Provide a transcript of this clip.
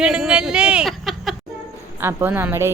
അപ്പോൾ നമ്മുടെ.